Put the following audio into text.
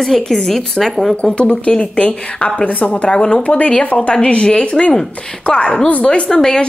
Requisitos, né, com tudo que ele tem, a proteção contra a água não poderia faltar de jeito nenhum. Claro, nos dois também a